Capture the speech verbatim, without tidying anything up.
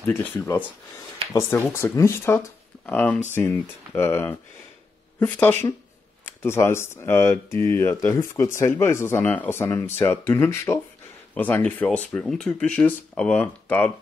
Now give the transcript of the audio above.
Wirklich viel Platz. Was der Rucksack nicht hat, ähm, sind äh, Hüfttaschen. Das heißt, äh, die, der Hüftgurt selber ist aus, einer, aus einem sehr dünnen Stoff, was eigentlich für Osprey untypisch ist, aber da